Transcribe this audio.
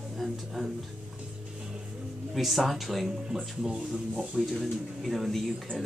And recycling much more than what we do in, you know, in the UK.